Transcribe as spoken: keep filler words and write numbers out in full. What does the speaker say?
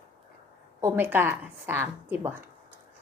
โอเมก้าสามติบ่